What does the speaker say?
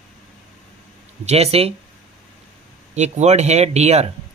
जैसे एक वर्ड है डियर।